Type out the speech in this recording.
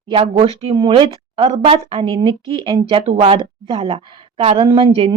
या गोष्टीमुळेच अरबाज आणि निक्की यांच्यात वाद झाला. कारण म्हणजे.